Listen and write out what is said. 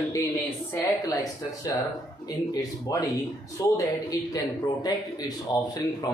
Contain a sac-like structure in its body so that it can protect its offspring from.